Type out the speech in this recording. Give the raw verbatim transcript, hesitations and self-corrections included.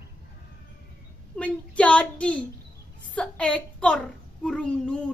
Menjadi seekor burung nuri.